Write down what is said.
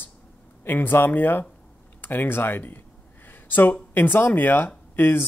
Insomnia and anxiety. So insomnia is